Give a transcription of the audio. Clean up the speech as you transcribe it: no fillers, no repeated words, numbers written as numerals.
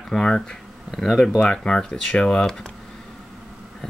Mark, another black mark that show up.